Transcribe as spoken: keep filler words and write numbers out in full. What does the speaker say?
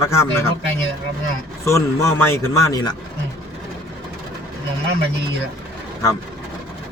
คามนะครับ ไกลนี่แหละครับพี่น้อง ส้นหม้อไม้ขึ้นมานี่แหละ มองมาบันนี้ละ ครับ